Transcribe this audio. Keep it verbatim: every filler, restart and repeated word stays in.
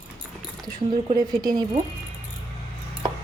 তো সুন্দর করে ফেটিয়ে নিব।